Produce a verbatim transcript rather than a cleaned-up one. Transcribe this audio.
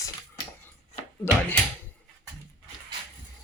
Далі.